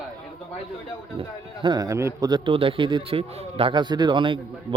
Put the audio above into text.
হ্যাঁ, আমি এই প্রজেক্টটাও দেখিয়ে দিচ্ছি। ঢাকা সিটির অনেক।